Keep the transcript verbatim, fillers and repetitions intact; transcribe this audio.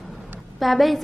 Và bây